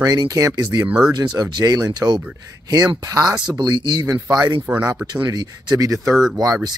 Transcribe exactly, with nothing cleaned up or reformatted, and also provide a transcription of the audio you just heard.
Training camp is the emergence of Jalen Tolbert. Him possibly even fighting for an opportunity to be the third wide receiver.